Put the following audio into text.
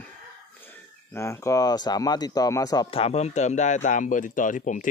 นะก็สามารถติดต่อมาสอบถามเพิ่มเติมได้ตามเบอร์ติดต่อที่ผมทิ้ง